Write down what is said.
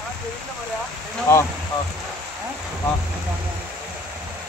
ആ ആ ആ.